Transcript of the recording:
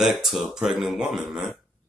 To a pregnant woman, man.